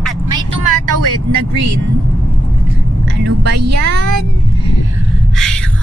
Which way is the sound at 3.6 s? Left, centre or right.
Right.